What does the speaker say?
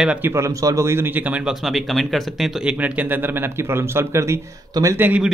आपकी problem solve हो गई तो नीचे कमेंट बॉक्स में आप एक कमेंट कर सकते हैं। तो 1 मिनट के अंदर अंदर मैंने आपकी प्रॉब्लम सॉल्व कर दी। तो मिलते हैं अगली वीडियो।